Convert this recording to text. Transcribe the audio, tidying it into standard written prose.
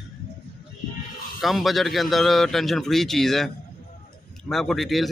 कम budget के अंदर tension free चीज़ है। मैं आपको डिटेल।